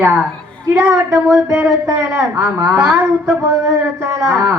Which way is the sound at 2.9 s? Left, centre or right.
Right.